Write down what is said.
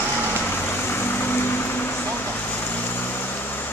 Solda.